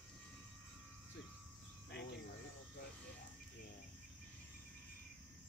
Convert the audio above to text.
It's like rolling right. Banking a little bit, yeah. Yeah.